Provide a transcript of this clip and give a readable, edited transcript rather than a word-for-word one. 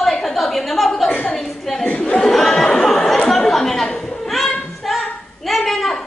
Kad dobijem, ne mogu da ustanem iz kreveta. Šta je dobila menak? A, šta? Ne menak.